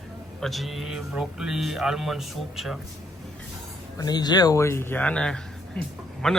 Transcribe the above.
પછી broccoli almond soup છે અને એ જે હોય કે આને મને.